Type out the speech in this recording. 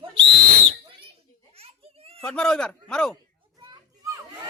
Shot মারো, এবার মারো।